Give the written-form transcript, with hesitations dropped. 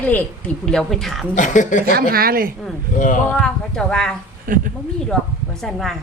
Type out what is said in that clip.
เลขติผู้เลียวไปถาม ไปถามหาเลย อืม เออ บ่เขาเจ้าว่าบ่มีดอกว่าซั่นว่า